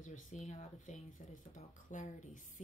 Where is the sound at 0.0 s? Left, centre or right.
Left.